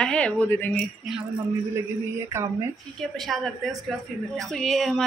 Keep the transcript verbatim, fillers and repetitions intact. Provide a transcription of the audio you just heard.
है वो दे देंगे। यहाँ पे मम्मी भी लगी हुई है काम में। ठीक है, प्रसाद रखते हैं, उसके बाद फिर मिलते हैं। तो ये है हमारा।